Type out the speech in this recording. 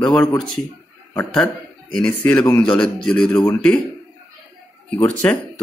ব্যবহার করছি। অর্থাৎ NaCl এবং জলের জলীয় দ্রবণটি কি করছে?